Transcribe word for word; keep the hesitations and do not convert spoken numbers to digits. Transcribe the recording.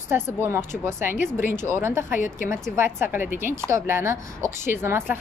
Ustasi bo'lmoqchi bo'lsangiz, birinchi o'rinda hayotga motivatsiya qiladigan kitoblarni o'qishingizni maslahat.